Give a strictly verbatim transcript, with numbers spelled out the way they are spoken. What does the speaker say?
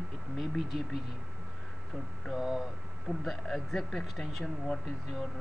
it may be J P G. So, uh, put the exact extension what is your